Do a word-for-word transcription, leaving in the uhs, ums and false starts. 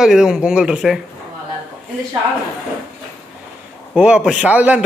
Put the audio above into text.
இது உன் பொங்கல் ட்ரெஸ்ஸு. நல்லா இருக்கும். இந்த ஷால் நல்லா இருக்கும். ஓ, அப்போ ஷால் தான்.